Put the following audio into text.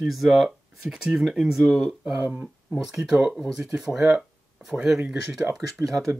Dieser fiktiven Insel Mosquito, wo sich die vorherige Geschichte abgespielt hatte.